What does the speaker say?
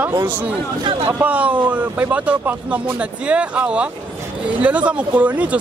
Bonjour. Papa, bayeba partout na monde entier awa. Lelo eza mokolo nini?